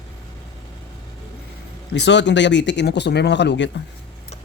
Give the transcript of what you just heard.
Lisod kung diabetic imong customer, mga kalugit.